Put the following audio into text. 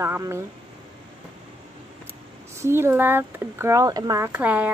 On me. He loved a girl in my class.